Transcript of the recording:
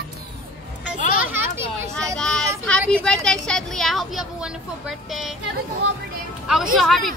I'm so happy for Shedley. Hi guys. Happy birthday, Shedley. I hope you have a wonderful birthday. Can we go over there? I wish you a happy